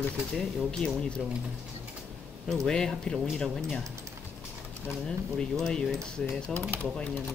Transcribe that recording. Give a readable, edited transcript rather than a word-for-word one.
눌렀을 때 여기에 on이 들어간 거예요. 그럼 왜 하필 on이라고 했냐? 그러면은 우리 UI UX에서 뭐가 있냐면.